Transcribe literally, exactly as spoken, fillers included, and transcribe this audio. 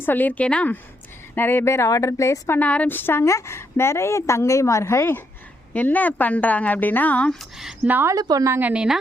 சொல்லியிருக்கேன்னா நிறைய பேர் order place பண்ண ஆரம்பிச்சிட்டாங்க. நிறைய தங்கைமார்கள் என்ன பண்ணுறாங்க அப்படின்னா, நாலு பொன்னாங்கண்ணினா.